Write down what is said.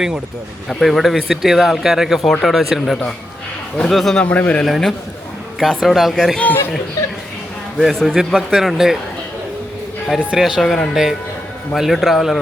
കൊടുത്തു. അപ്പോൾ ഇവിടെ വിസിറ്റ് ചെയ്ത ആൾക്കാരൊക്കെ ഫോട്ടോ ഇവിടെ വെച്ചിട്ടുണ്ട് കേട്ടോ. ഒരു ദിവസം നമ്മുടെ വരുമല്ലോ അവനും കാസർഗോഡ് ആൾക്കാർ. സുജിത് ഭക്തനുണ്ട്, ഹരിശ്രീ അശോകനുണ്ട്, മല്ലു ട്രാവലർ.